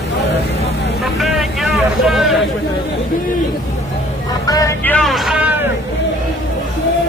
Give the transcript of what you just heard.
لبیک یا حسین، لبیک یا حسین۔